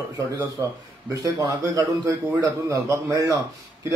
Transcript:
Shortage आसता. बेश्टे कोणाकय काडून थंय कोवीड हातून घालपाक मेळना. कित्याक?